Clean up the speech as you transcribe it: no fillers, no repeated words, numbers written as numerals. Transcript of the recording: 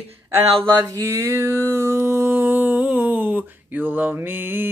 And I love you. You love me.